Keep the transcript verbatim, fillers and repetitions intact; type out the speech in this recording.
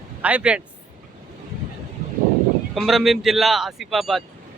Hi friends, Komaram Bheem జిల్లా ఆసిఫాబాద్.